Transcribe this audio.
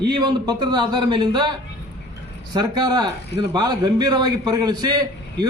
ಈ ಒಂದು ಪತ್ರದ ಆಧಾರ ಮೇಲಿಂದ ಸರ್ಕಾರ ಇದನ್ನು ಬಹಳ ಗಂಭೀರವಾಗಿ ಪರಿಗಣಿಸಿ.